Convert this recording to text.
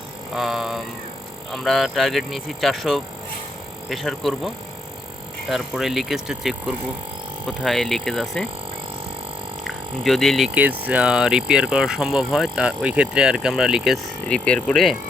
আমরা টার্গেট নিয়েছি 400 প্রেশার করব। তারপরে লিকেজটা চেক করব কোথায় লিকেজ আছে। যদি লিকেজ রিপেয়ার করা সম্ভব হয় তা ওই ক্ষেত্রে আর কি আমরা লিকেজ রিপেয়ার করে।